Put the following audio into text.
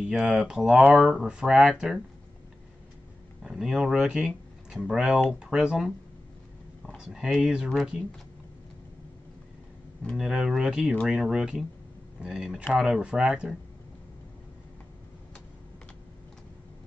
Pilar Refractor. O'Neal rookie. Kimbrel Prism. Austin Hays rookie. Nitto rookie. Arena rookie. A Machado Refractor.